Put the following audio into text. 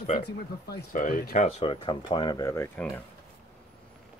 Back. So you can't sort of complain about that, can you?